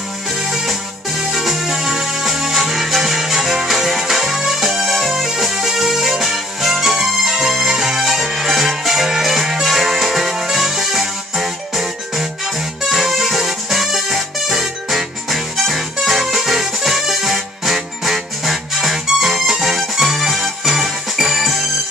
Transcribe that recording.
(no speech)